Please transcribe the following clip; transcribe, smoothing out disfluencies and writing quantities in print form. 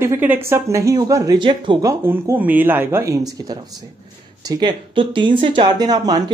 Certificate accept नहीं होगा, reject होगा, उनको मेल आएगा एम्स की तरफ से, ठीक है। तो 3 से 4 दिन आप मान के।